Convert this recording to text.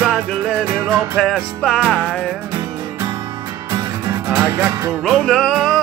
Trying to let it all pass by. I got Corona.